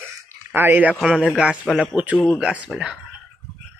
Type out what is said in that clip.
আর এই দেখো আমাদের গাছপালা, প্রচুর গাছপালা।